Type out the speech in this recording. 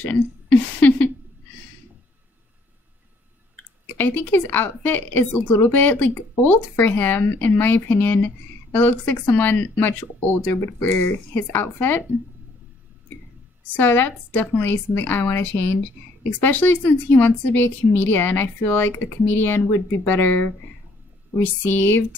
I think his outfit is a little bit like old for him, in my opinion. It looks like someone much older would wear his outfit. So that's definitely something I want to change, especially since he wants to be a comedian. I feel like a comedian would be better received.